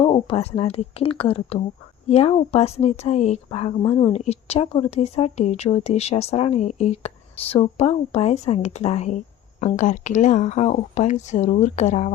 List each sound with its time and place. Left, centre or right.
0.0 s speech: left